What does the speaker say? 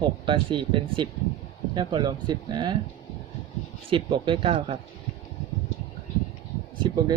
6 กับ 4 เป็น 10 ได้ผลรวม 10 นะ 10 บวกด้วย 9 ครับ 10 บวกด้วย